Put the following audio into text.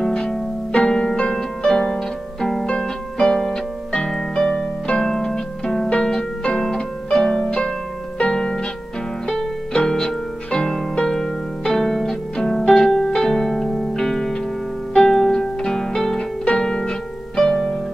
(no speech)